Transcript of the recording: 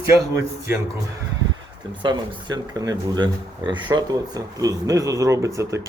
Стягувати стінку. Тим самим стінка не буде розшатуватися. Плюс знизу зробиться такий.